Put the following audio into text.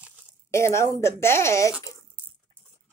And on the back,